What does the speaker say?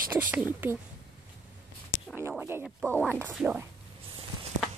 Still sleeping. I don't know why there's a bow on the floor.